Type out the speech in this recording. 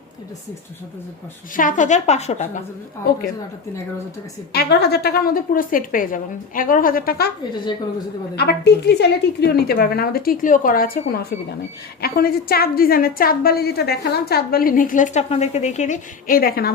এটা 6 7500। 7500 টাকা। ওকে। 8 3 11,000 টাকা সেট। 11,000 টাকার মধ্যে পুরো সেট পেয়ে যাবেন, 11,000 টাকা। এটা যে কোনো কিছুতে বাদে। আবার টিকলি চাইলে টিকলিও নিতে পারবেন, আমাদের টিকলিও করা আছে, কোনো অসুবিধা নেই। এখন এই যে চাঁদ ডিজাইনের চাঁদবালি যেটা দেখালাম, চাঁদবালি নেকলেসটা আপনাদেরকে দেখিয়ে দিই। এই দেখেন।